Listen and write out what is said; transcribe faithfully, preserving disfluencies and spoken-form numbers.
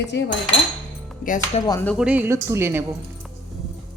এবার এটা গ্যাসটা বন্ধ করে এগুলো তুলে নেব।